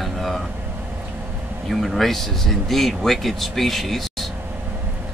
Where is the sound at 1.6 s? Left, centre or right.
Centre.